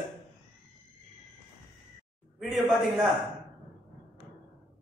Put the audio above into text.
Video பார்த்தீங்களா?